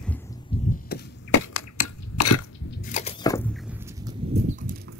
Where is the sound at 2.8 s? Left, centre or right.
Left.